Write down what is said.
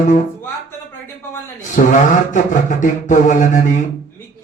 సువార్తను ప్రకటింపవలనని. సువార్త ప్రకటింపవలనని.